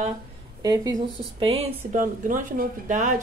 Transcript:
Fiz um suspense, grande novidade.